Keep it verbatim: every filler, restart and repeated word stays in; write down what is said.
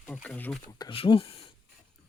Покажу, покажу.